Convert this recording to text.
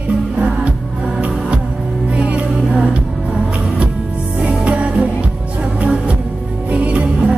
믿음. 생각에 첫 번째 믿음.